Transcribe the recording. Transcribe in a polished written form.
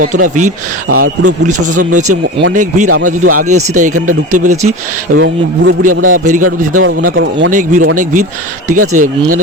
কতটা ভিড়, আর পুরো পুলিশ প্রশাসন রয়েছে, অনেক ভিড়। আমরা যেহেতু আগে এসেছি তাই এখানটা ঢুকতে পেরেছি এবং পুরোপুরি আমরা ফেরিঘাট অবধি যেতে পারবো না, কারণ অনেক ভিড়, অনেক ভিড়, ঠিক আছে। মানে।